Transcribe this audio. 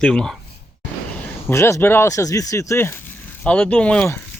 Дивно. Вже збиралися звідси йти, але думаю,